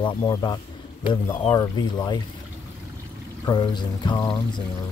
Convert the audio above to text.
A lot more about living the RV life, pros and cons, and